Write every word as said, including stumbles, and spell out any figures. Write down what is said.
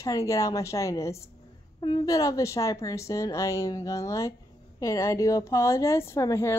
Trying to get out my shyness. I'm a bit of a shy person, I ain't even gonna lie. And I do apologize for my hair.